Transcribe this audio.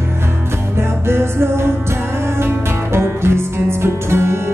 Now there's no time or distance between.